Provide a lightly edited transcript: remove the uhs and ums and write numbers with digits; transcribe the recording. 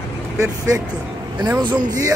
Perfecto. Tenemos un guía.